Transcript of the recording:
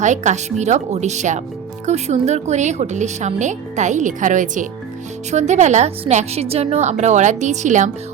হয় কাশ্মীর অফ ওড়িশা। খুব সুন্দর করে হোটেলের সামনে তাই লেখা রয়েছে। সন্ধেবেলা স্ন্যাক্সের জন্য আমরা অর্ডার দিয়েছিলাম।